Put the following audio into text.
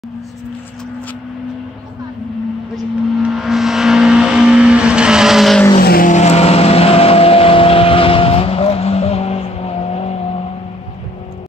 (no speech)